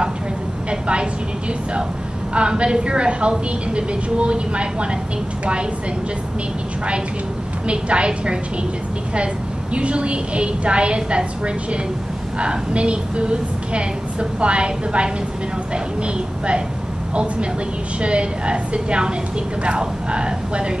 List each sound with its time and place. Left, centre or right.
0.7 s a woman's voice: right
2.3 s a woman's voice: right
7.6 s a woman's voice: right
9.8 s a woman's voice: right